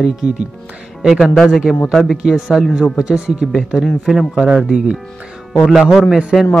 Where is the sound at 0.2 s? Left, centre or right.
Right.